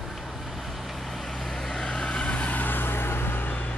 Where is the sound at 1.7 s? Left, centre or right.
Centre; by 3.4 s left.